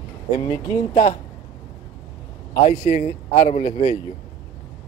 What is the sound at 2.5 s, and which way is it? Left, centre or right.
Speech, left.